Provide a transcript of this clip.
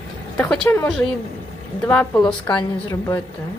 Та хоча може і два полоскання зробити.